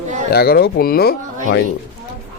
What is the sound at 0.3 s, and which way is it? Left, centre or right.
Speech, left.